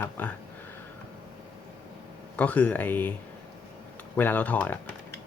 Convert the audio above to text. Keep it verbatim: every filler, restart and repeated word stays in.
ครับอ่ะ ก็คือไอ เวลาเราถอดอะ